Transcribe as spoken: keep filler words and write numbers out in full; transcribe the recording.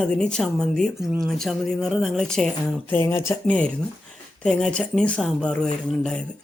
അതിന് ചമ്മന്തി, ചമ്മന്തി എന്ന് പറഞ്ഞാൽ ഞങ്ങൾ തേങ്ങാ ചട്നി ആയിരുന്നു. തേങ്ങാ ചട്നിയും സാമ്പാറുമായിരുന്നു ഉണ്ടായത്.